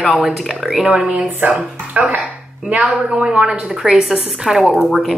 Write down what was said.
It all in together, you know what I mean? So, okay. Now that we're going on into the crease, this is kind of what we're working